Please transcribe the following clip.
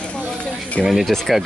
Okay, manager ska.